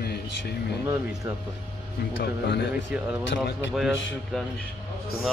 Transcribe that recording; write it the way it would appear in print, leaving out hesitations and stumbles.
Şey mi? Onda da bir iltihap var. Muhtemelen İltihap, yani demek ki arabanın tırnak altına bayağı gitmiş. sürüklenmiş. Tırnağı.